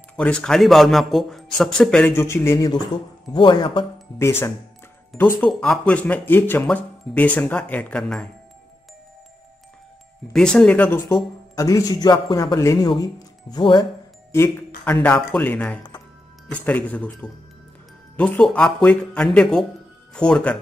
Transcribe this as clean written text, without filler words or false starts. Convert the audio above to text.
और इस खाली बाउल में आपको सबसे पहले जो चीज लेनी है दोस्तों वो है यहाँ पर बेसन। दोस्तों आपको इसमें 1 चम्मच बेसन का ऐड करना है। बेसन लेकर दोस्तों अगली चीज जो आपको यहाँ पर लेनी होगी वो है एक अंडा आपको लेना है इस तरीके से। दोस्तों आपको एक अंडे को फोड़कर।